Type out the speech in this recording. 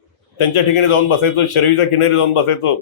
त्यांच्या ठिकाणी जाऊन बसायचो, शरयूच्या किनारी जाऊन बसायचो.